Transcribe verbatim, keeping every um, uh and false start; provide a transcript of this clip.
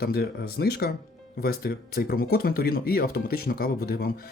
Там, де е, знижка, ввести цей промокод Вентуріно, і автоматично кава буде вам.